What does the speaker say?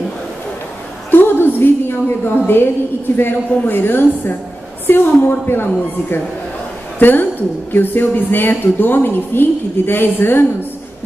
Todos vivem ao redor dele e tiveram como herança seu amor pela música. Tanto que o seu bisneto Domini Fink, de 10 anos,